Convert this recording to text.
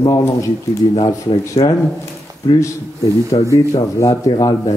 More longitudinal flexion, plus a little bit of lateral.